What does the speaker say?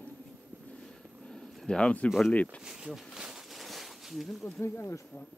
Wir haben es überlebt. Ja. Wir sind uns nicht angesprungen.